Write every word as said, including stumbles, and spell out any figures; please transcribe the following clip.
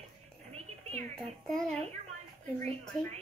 And dump that out. You take.